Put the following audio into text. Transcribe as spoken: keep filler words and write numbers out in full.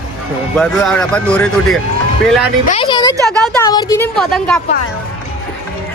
બધું આવડે, પણ દોરી તૂટી ગઈ પેલાની. ગાઈસ, એને ચગાવતા આવડતી નહીં, પતંગ કાપવા આવ્યો.